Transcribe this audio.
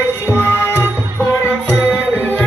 ชีวาขอรักเธอเหนือ